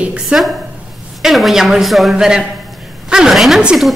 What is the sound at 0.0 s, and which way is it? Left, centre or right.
Speech, centre.